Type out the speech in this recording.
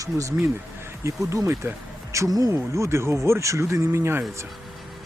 Зміни. І подумайте, чому люди говорять, що люди не міняються.